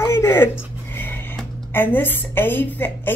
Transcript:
Excited. And this